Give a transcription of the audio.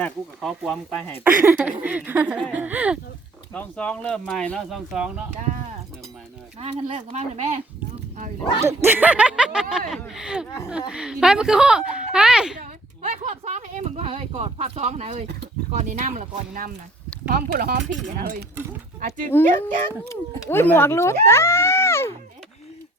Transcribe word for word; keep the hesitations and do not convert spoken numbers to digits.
กูกับครอบครัวมึงไปให้ สองสองเริ่มใหม่เนาะสองสองเนาะ จ้า เริ่มใหม่เนาะ มากันเริ่มก็มาเลยแม่เอาอีกแล้ว เฮ้ยมันคือโหเฮ้ย เฮ้ยขอบซองให้เอ็มมึงด้วยเฮ้ยกอดภาพซองนะเฮ้ยกอดนี่น้ำละกอดนี่น้ำนะหอมพูดละหอมพี่นะเฮ้ยอ่ะจึ๊ก อุ้ยหมวกหลุดได้